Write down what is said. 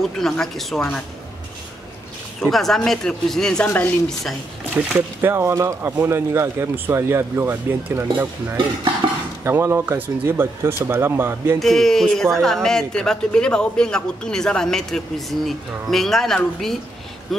Otuna nga question wana te. Soki aza maître cuisinier, Nzambe alimbisa ye. Père wana amonani kaka ke mosu alia biloko ya bien te na ndako na ye. Yango wana okanisi ondie bato nyonso balambaka bien te. Te, eza bamaître, bato ebele baobenga kotuna, eza bamaître cuisinier. Mais ngai nalobi.